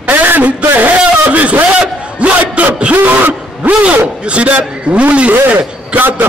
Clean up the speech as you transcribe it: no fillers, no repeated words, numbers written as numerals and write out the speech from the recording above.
And the hair of his head like the pure wool. You see that? Woolly hair. God the